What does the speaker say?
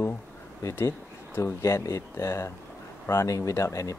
With it to get it running without any